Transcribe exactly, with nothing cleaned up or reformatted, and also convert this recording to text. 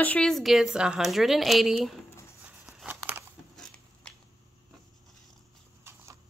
Groceries gets a hundred and eighty.